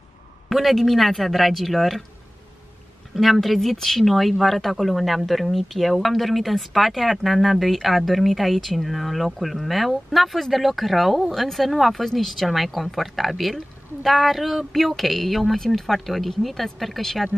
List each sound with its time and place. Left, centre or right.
0.5 s speech: centre
3.2 s speech: centre